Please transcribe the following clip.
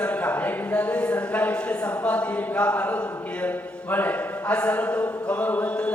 સરખા, એકબીજાને સરખા એટલે સંપાતી રેખા આનો ઉકેલ મળે. આ શરતો ખબર હોય તો.